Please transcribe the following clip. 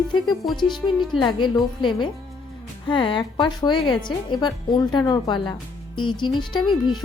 থেকে 25 মিনিট লাগে লো ফ্লেমে। হ্যাঁ, এক পাশ হয়ে গেছে, এবার উল্টানোর পালা। এই জিনিসটা আমি ভীষণ।